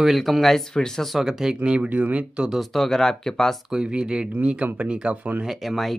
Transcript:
Welcome guys, फिर से स्वागत है एक नई वीडियो में। तो दोस्तों, अगर आपके पास कोई भी Redmi company का फ़ोन है, MI